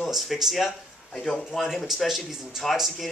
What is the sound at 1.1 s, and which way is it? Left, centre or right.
Speech, centre.